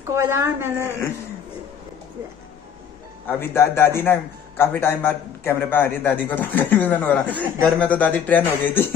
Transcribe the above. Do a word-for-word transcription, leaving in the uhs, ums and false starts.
Cola मैंने अभी दा, दादी ना काफी टाइम बाद कैमरे पे आ रही है, दादी को थोड़ा कंफ्यूजन हो रहा, घर में तो दादी ट्रेन हो गई थी।